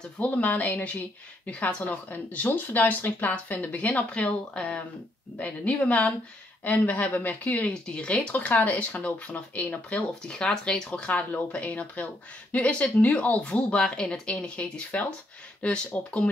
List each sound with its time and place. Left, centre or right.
0.2 s speech: left
7.7 s speech: centre